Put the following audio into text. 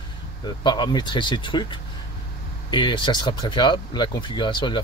paramétrer ces trucs. Et ça sera préférable, la configuration de la.